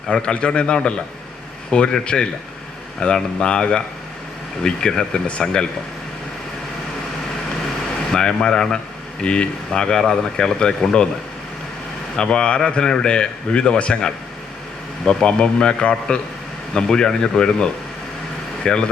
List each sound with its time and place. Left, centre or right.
0.1 s speech: left
8.1 s speech: centre
12.1 s speech: left